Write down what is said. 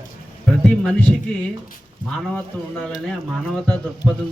ప్రతి మనిషికి మానవత్వం ఉండాలని ఆ మానవతా దృక్పథం.